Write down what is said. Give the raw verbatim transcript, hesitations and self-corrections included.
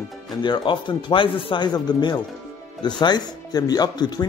and they are often twice the size of the male. The size can be up to twenty.